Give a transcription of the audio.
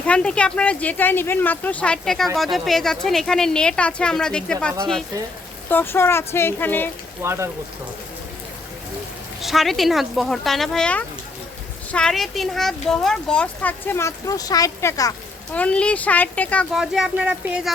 এখান থেকে আপনারা যেটাই নেবেন মাত্র 60 টাকা গজে পেয়ে যাচ্ছেন। এখানে নেট আছে আমরা দেখতে পাচ্ছি, তসর আছে এখানে। অর্ডার করতে হবে। 3.5 হাত বহর, তাই না ভাইয়া? 3.5 হাত বহর, গজ থাকছে মাত্র 60 টাকা। অনলি 60 টাকা গজে আপনারা পেয়ে যাচ্ছেন।